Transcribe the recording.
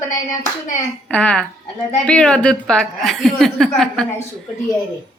બનાવી નાખશું ને. હા. એટલે પીળો દૂધ પાક. હા, પીળો દૂધ પાક બનાવીશું કઢી હારે.